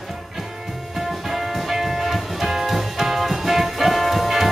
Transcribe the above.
(no speech)